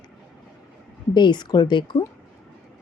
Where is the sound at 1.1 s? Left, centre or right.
Left.